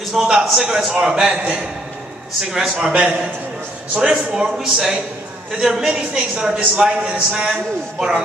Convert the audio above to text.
There's no doubt cigarettes are a bad thing. Cigarettes are a bad thing. So therefore, we say that there are many things that are disliked in Islam, but are